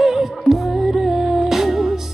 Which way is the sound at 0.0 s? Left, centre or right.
Centre.